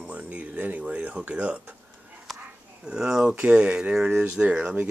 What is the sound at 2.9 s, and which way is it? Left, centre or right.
Speech, centre.